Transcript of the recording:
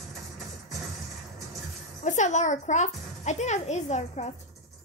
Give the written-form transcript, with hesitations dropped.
What's that, Lara Croft? I think that is Lara Croft.